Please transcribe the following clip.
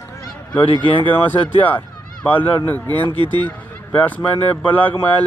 लो जी, गेंद करने वास्ते तैयार। बॉलर ने गेंद की थी, बैट्समैन ने बल्ला घुमाया।